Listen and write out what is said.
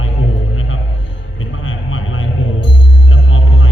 ายโฮนะครับ เป็นผ้าไหมลายโฮจะทอเป็นลาย